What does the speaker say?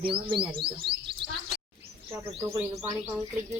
વિડીયોમાં બન્યા રહીજો. તો આપણે ઢોકળીનું પાણી પણ ઉકળી ગયું.